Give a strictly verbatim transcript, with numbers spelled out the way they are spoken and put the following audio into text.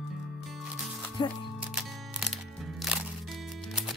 Okay.